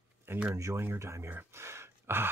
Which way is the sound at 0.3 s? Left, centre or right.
Right.